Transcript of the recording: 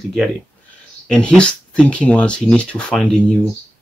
Get it. And his thinking was he needs to find a new